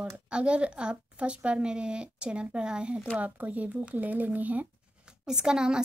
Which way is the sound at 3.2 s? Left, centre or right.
Right.